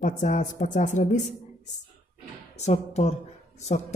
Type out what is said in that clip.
50, 50 र 20 70, 70।